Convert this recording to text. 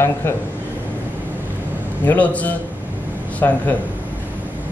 3克，牛肉汁3克。